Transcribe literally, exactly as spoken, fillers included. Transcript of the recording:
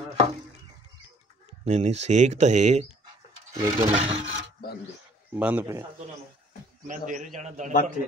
نہیں نہیں، سیک تاں ہے لیکن بند۔ بند پیا۔ میں ڈیرے جانا دانے۔